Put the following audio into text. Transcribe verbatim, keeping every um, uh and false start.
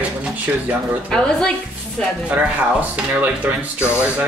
When she was younger with I was like seven. At our house, and they were like throwing strollers at